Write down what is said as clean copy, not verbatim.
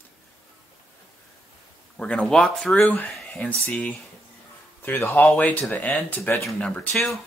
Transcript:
We're going to walk through and see through the hallway to the end to bedroom number 2.